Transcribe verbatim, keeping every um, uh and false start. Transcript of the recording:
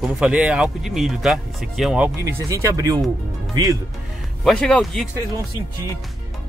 Como eu falei, é álcool de milho, tá? Esse aqui é um álcool de milho. Se a gente abrir o, o vidro, vai chegar o dia que vocês vão sentir.